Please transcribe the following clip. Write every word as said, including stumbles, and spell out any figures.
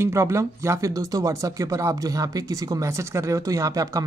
Problem, या फिर दोस्तों व्हाट्सएप के ऊपर आप जो यहाँ पे किसी को मैसेज कर रहे हो तो यहाँ पे आपका।